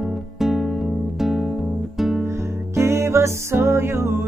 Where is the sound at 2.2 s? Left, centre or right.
Right.